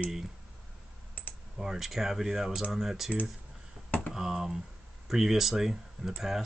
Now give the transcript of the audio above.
Large cavity that was on that tooth previously in the past.